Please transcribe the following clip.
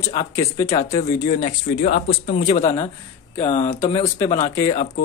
आप किस पे चाहते हो video, next video आप उस पर मुझे बताना, तो मैं उस पर बना के आपको।